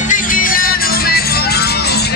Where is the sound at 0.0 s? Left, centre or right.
Left.